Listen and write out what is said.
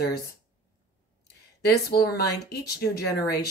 This will remind each new generation.